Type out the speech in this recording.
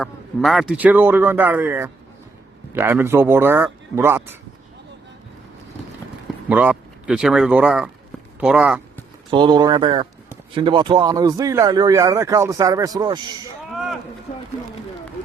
Mert içeri doğru gönderdi. Gelmedi top orada. Murat. Murat geçemedi Dora. Tora sola doğru oynadı. Şimdi Batuhan hızlı ilerliyor. Yerde kaldı, serbest vuruş.